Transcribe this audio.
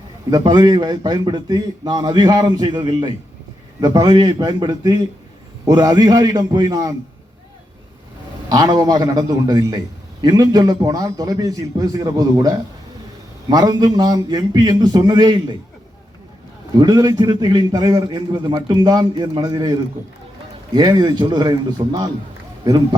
இந்த பதவியை பயன்படுத்தி நான் அதிகாரம் செய்ததில்லை. இந்த பதவியை பயன்படுத்தி ஒரு அதிகாரியிடம் போய் நான் ஆணவமாக நடந்து கொண்டதில்லை. இன்னும் சொல்ல போனால் தொலைபேசியில் பேசுகிற போது கூட மறந்தும் நான் எம்பி என்று சொன்னதே இல்லை. விடுதலை சிறுத்தைகளின் தலைவர் என்பது மட்டும்தான் என் மனதிலே இருக்கும். ஏன் இதை சொல்லுகிறேன் என்று சொன்னால், வெறும்